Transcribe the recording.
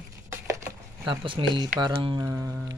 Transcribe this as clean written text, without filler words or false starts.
Tapos may parang